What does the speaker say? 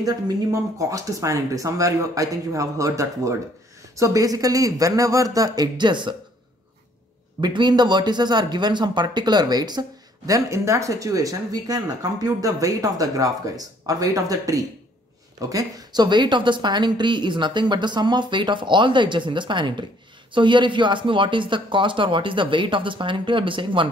That minimum cost spanning tree. Somewhere I think you have heard that word. So basically, whenever the edges between the vertices are given some particular weights, then in that situation we can compute the weight of the graph, guys, or weight of the tree. Okay, so weight of the spanning tree is nothing but the sum of weight of all the edges in the spanning tree. So here if you ask me what is the cost or what is the weight of the spanning tree, I'll be saying 1.